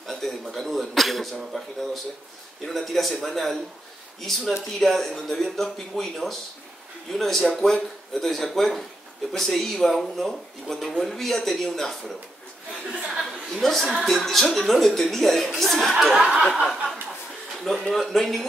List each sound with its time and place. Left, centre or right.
0.0 s speech: centre
12.9 s speech: right
13.2 s speech: centre
16.2 s a sound: centre
17.9 s speech: centre